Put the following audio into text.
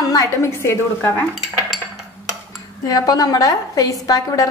നന്നായിട്ട് മിക്സ് ചെയ്ത് കൊടുക്കാമേ. അപ്പോൾ നമ്മുടെ ഫേസ് പാക്ക് ഇവിടെ